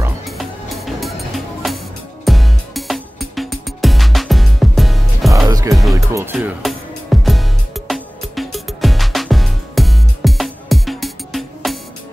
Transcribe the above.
From. This guy's really cool too.